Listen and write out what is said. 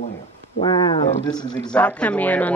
Wow. And this is exactly the way it